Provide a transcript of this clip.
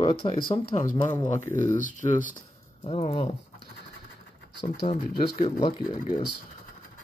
But I tell you, sometimes my luck is just, I don't know. Sometimes you just get lucky, I guess.